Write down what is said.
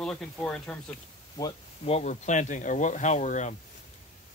We're looking for in terms of what we're planting or how we're